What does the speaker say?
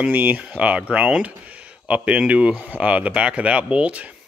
The ground up into the back of that bolt.